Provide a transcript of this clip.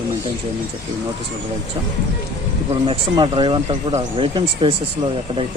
Maintain చేయమని చెప్పి నోటీసులు కూడా ఇచ్చాం. ఇప్పుడు నెక్స్ట్ మా డ్రైవ్ అంతా కూడా వేకెంట్ స్పేసెస్లో ఎక్కడైతే